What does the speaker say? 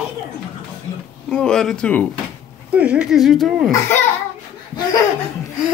Little attitude. What the heck is you doing?